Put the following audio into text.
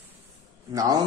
ನಾವು.